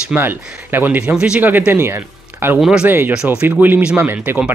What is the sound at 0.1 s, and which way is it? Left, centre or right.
Speech, right.